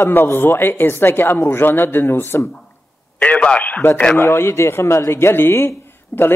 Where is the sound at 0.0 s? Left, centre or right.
Left.